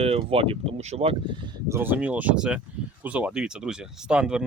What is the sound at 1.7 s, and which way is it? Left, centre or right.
Speech, centre.